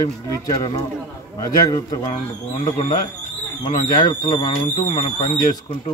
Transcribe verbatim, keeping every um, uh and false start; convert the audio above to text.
ఇచ్చారనో అజాగ్రత్తగా ఉండకుండా మనం జాగ్రత్తలో మనం ఉంటూ మనం పని చేసుకుంటూ.